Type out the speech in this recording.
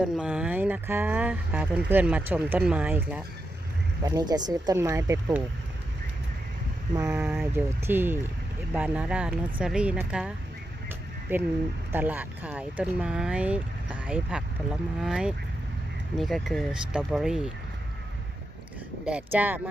ต้นไม้นะคะพาเพื่อนๆมาชมต้นไม้อีกแล้ว วันนี้จะซื้อต้นไม้ไปปลูก มาอยู่ที่บานาร่าเนอร์เซอรี่นะคะ เป็นตลาดขายต้นไม้ ขายผักผลไม้ นี่ก็คือสตรอเบอรี่ แดดจ้ามาก